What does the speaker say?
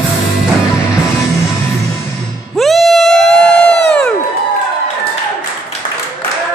Woo!